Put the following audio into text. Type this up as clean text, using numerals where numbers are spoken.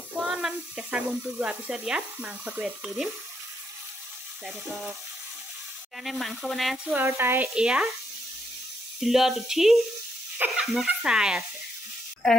অকণমান কেঁচা গোন্ধটো যোৱাৰ পিছত ইয়াত মাংসটো এড কৰি দিম। চাই থাকক। সেইকাৰণে মাংস বনাই আছোঁ আৰু তাই এয়া টোলত উঠি মোক চাই আছে।